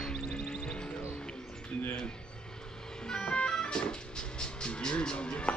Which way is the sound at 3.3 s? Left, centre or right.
Left.